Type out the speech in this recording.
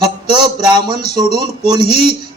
फक्त ब्राह्मण सोडून कोणीही.